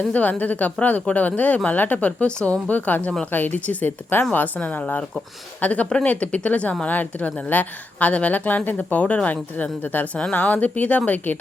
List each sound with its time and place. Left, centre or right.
0.1 s a woman's voice: left
2.6 s a woman's voice: left